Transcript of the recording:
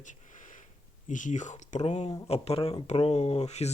Гіг про.